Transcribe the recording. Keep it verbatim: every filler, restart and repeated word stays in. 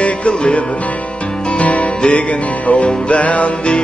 A living digging coal down deep.